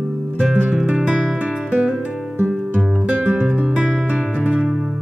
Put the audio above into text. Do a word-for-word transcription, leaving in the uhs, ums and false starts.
(no speech)